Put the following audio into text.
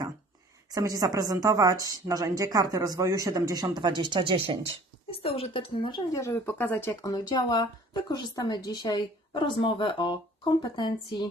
Chcemy Ci zaprezentować narzędzie Karty Rozwoju 70-20-10. Jest to użyteczne narzędzie, żeby pokazać, jak ono działa. Wykorzystamy dzisiaj rozmowę o kompetencji.